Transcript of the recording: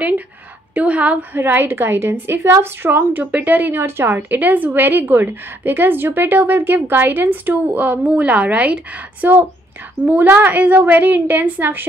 To have right guidance. If you have strong Jupiter in your chart, it is very good because Jupiter will give guidance to Mula, right? So Mula is a very intense nakshatra.